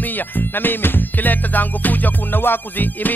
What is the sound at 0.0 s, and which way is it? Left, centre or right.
Music, left.